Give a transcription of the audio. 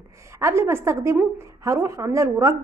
قبل ما استخدمه هروح عامله له رج.